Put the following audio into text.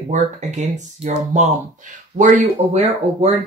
Work against your mom. Were you aware or weren't?